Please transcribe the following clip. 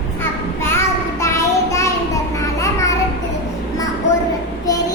அப்ப அவருக்கு டயர்டா இருந்ததுனால மரத்துல ஒரு பெரிய.